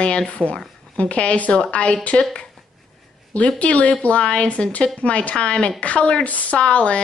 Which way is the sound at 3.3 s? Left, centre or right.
Left.